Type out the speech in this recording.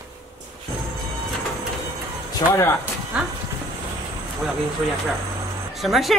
小二婶啊，我想跟你说件事儿。什么事？